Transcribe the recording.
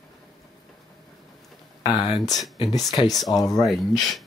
And in this case, our range